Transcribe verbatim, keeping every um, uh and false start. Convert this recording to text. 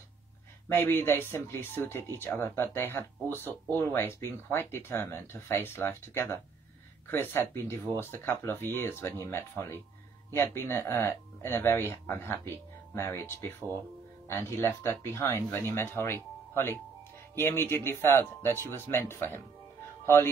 Maybe they simply suited each other, but they had also always been quite determined to face life together. Chris had been divorced a couple of years when he met Holly. He had been uh, in a very unhappy marriage before, and he left that behind when he met Holly. Holly. He immediately felt that she was meant for him. Holly.